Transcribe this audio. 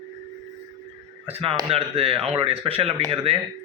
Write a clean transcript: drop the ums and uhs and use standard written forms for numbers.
அர்ச்சனா வந்து அடுத்து அவங்களுடைய ஸ்பெஷல் அப்படிங்கிறது.